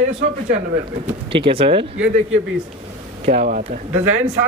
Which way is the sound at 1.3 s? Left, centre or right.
Right.